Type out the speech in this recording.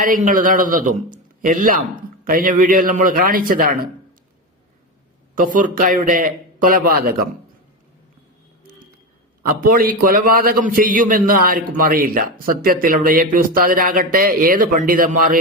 കാര്യങ്ങൾ നടന്നതും എല്ലാം കഴിഞ്ഞ വീഡിയോയിൽ നമ്മൾ കാണിച്ചതാണ്. ഗഫൂർക്കായുടെ കൊലപാതകം. അപ്പോൾ ഈ കൊലപാതകം ചെയ്യുമെന്ന് ആർക്കും അറിയില്ല. സത്യത്തിൽ അവിടെ AP ഉസ്താദിനാകട്ടെ ഏത് പണ്ഡിതന്മാർ